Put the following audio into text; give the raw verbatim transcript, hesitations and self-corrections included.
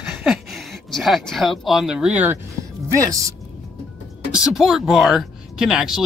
Jacked up on the rear, this support bar can actually